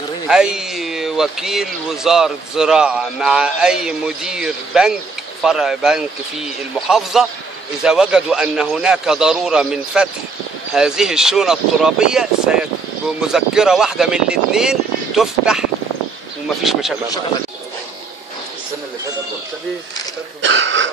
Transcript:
أي وكيل وزارة زراعة مع أي مدير بنك فرع بنك في المحافظة، إذا وجدوا أن هناك ضرورة من فتح هذه الشونة الترابية بمذكرة واحدة من الاثنين تفتح ومفيش مشاكل. السنة اللي فاتت.